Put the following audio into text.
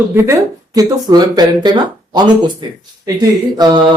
উদ্ভিদে কিন্তু phloem parenchyma অনুপস্থিত। এটি।